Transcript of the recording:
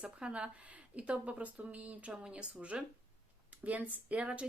Zapchana i to po prostu mi niczemu nie służy. Więc ja raczej